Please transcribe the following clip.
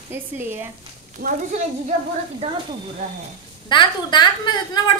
इसलिए। माधु से जीजा बोल रहा कि दांत उग रहा है। दांत में इतना बड़ा।